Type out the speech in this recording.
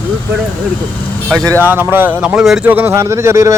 ഉൾപ്പെടെ എടുക്കും. അത് ശരി. ആ നമ്മൾ മേടിച്ച് വെക്കുന്ന സാധനത്തിന് ചെറിയൊരു.